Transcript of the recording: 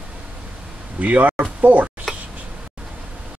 We are forced.